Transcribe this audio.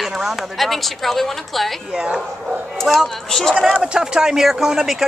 Being around other dogs. I think she'd probably want to play. Yeah. Well, she's going to have a tough time here, Kona, because